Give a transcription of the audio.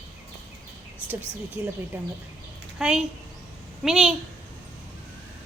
ஸ்டெப்ஸுக்கு கீழே போயிட்டாங்க. Hi mini.